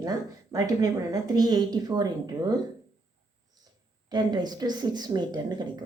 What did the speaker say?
Multiply பண்ணோன்னா 384 into 10 raise to 6 மீட்டர்னு கிடைக்கும்.